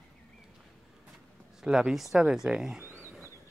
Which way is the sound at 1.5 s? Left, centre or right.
Centre.